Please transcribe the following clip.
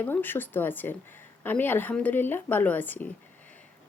এবং সুস্থ আছেন। আমি আলহামদুলিল্লাহ ভালো আছি।